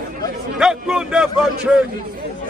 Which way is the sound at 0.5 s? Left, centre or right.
Centre.